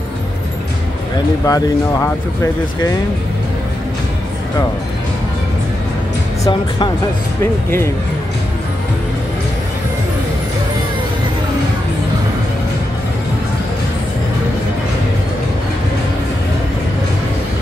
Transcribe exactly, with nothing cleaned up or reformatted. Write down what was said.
Anybody know how to play this game? Oh, some kind of spin game.